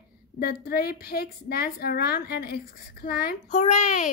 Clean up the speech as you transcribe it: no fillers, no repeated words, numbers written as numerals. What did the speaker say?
The three pigs danced around and exclaimed, "Hooray!